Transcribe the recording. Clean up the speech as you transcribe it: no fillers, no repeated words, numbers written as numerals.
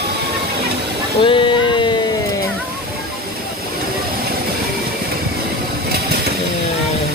Wih.